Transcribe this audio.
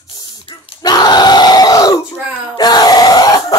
No! Drown. No!